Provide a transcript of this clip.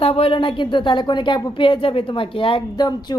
বললো না কিন্তু, তাহলে কণিকা আপু পেয়ে যাবে তোমাকে একদম।